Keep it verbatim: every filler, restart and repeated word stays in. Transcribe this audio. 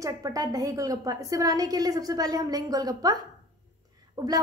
चटपटा दही गोलगप्पा। इसे बनाने के लिए सबसे पहले हम लेंगे गोलगप्पा। उबला।